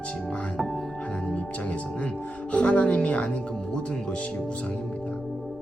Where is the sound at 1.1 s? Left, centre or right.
Centre.